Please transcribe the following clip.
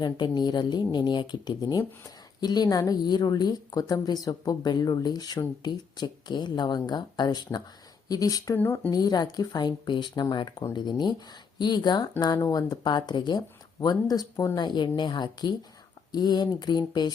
ಗಂಟೆ ನೀರಲ್ಲಿ ನೆನೆಯೋಕಿಟ್ಟಿದ್ದೀನಿ. ಇಲ್ಲಿ ನಾನು ಈರುಳ್ಳಿ, ಕೊತ್ತಂಬರಿ ಸೊಪ್ಪು, ಬೆಳ್ಳುಳ್ಳಿ, ಶುಂಠಿ, ಚಕ್ಕೆ, ಲವಂಗ, ಅರಿಶಿನ ಇದಿಷ್ಟನ್ನು ನೀರಾಕಿ ಫೈನ್ ಪೇಸ್ಟ್ನ ಮಾಡ್ಕೊಂಡಿದ್ದೀನಿ. ಈಗ ನಾನು ಒಂದು ಪಾತ್ರೆಗೆ 1 ಸ್ಪೂನ್ನ ಎಣ್ಣೆ ಹಾಕಿ ಏನು ಗ್ರೀನ್ ಪೇಸ್ಟ್.